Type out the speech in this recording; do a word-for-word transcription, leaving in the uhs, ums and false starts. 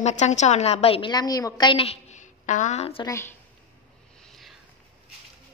Mặt trăng tròn là bảy mươi lăm nghìn một cây này. Đó, chỗ này.